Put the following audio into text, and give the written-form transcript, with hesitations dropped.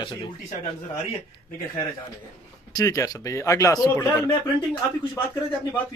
उल्टी साइड नजर आ रही है, लेकिन खैर है, जाने है। ठीक है अरशद भाई, अगला सुपर। तो मैं प्रिंटिंग, आप ही कुछ बात कर रहे थे अपनी बात।